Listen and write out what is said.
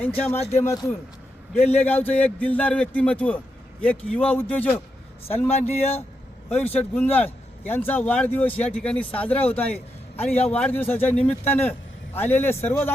यांच्या माध्यमातून बेल्हेगावचं एक दिलदार व्यक्तिमत्व, एक युवा उद्योजक सन्माननीय मयूरशेठ गुंजाळ यांचा वाढदिवस या ठिकाणी साजरा होत आहे आणि या वाढदिवसाच्या निमित्तानं आलेले सर्व.